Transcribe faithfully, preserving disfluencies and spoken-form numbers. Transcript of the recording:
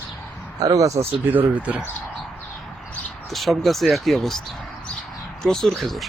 আরো গাছ আছে ভিতরে ভিতরে, তো সব গাছে একই অবস্থা, প্রচুর খেজুর।